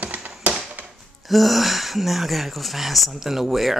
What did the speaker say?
Now I gotta go find something to wear.